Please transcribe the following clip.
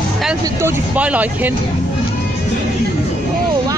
That looks a bit dodgy for my liking. Oh, wow.